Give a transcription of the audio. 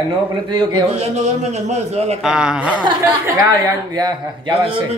No, pero no te digo que... Ya no duerme en el muelle, se va a la cama. Ajá. Claro, ya avancé.